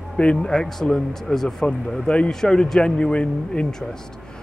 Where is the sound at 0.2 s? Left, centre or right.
Centre.